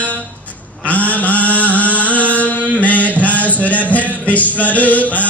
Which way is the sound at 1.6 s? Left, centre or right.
Left.